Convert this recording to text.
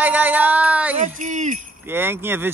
Daj, daj! Lecisz! Pięknie.